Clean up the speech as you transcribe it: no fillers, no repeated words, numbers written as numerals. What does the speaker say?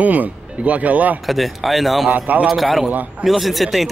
Mano. Igual aquela lá? Cadê? Ai, não, mano. Ah, tá lá no fundo, muito caro, mano. Lá. 1970.